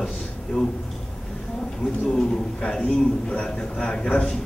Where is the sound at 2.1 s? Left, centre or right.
Centre.